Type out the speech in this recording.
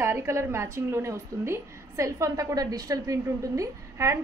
Sari colour మ్యాచింగ్లోనే వస్తుంది. Self అంతా కూడా డిజిటల్ ప్రింట్ ఉంటుంది. హ్యాండ్.